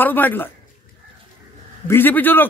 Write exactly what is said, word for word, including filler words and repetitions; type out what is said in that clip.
ভারত এক নয়, বিজেপির জন্য।